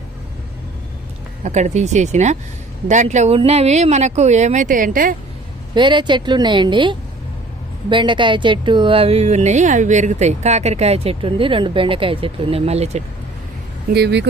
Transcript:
అక్కడ తీసేసిన దాంట్లో ఉన్నవి మనకు ఏమైతాయి అంటే వేరే చెట్లు ఉన్నాయండి. బెండకాయ చెట్టు అవి ఇవి ఉన్నాయి, అవి పెరుగుతాయి. కాకరకాయ చెట్టు ఉంది, 2 బెండకాయ చెట్లు ఉన్నాయి, మల్లె చెట్టు. ఇంక ఇవి.